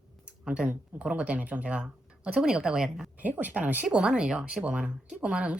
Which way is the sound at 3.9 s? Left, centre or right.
Centre.